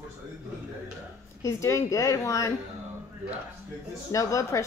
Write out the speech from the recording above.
He's doing good, Juan. No blood pressure.